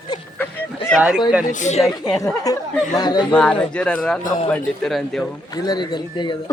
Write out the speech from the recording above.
ಸಾರಿ, confuse ಆಗ್ಯದ. ಮಹಾರಾಜರ ಪಂಡಿತರ ಅಂತೇವು. ಇಲ್ಲ ರೀ, ಗಲ್ತಿ ಆಗ್ಯದ.